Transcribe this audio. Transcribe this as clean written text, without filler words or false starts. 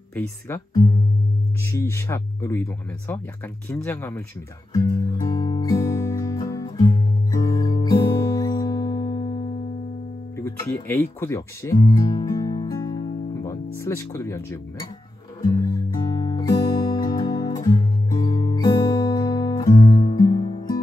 베이스가 G 샵으로 이동하면서 약간 긴장감을 줍니다. 그리고 뒤에 A 코드 역시 한번 슬래시 코드를 연주해보면.